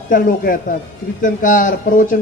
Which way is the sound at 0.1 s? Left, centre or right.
Left.